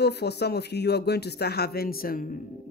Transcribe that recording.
For some of you, you are going to start having some